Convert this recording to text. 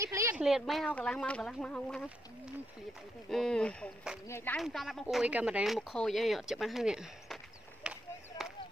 ឆ្លៀតមកកន្លះម៉ោងកន្លះម៉ោងមក ឆ្លៀតអីទេងាយឡើងចំអត់ អូយកាមេរ៉ាមកខូចអីអត់ច្បាស់ហ្នឹងនេះ។